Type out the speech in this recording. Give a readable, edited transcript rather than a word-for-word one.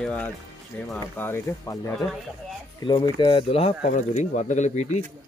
මෙහෙම ආකාරයට පල්ලෙහාට කිලෝමීටර් 12ක් පමණ දුරින් වර්ණගල පිහිටි.